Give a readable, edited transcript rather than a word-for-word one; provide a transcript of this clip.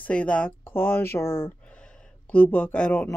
Say that, Collage or Glue Book, I don't know.